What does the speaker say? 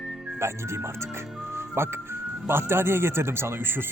Ben gideyim artık. Bak battaniye getirdim sana üşürsün.